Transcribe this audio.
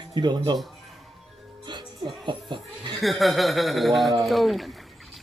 You don't know. Wow. Go.